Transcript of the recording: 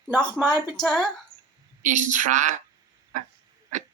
Nochmal bitte. Ich trage.